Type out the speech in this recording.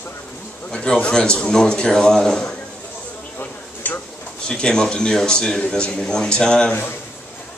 My girlfriend's from North Carolina. She came up to New York City to visit me one time.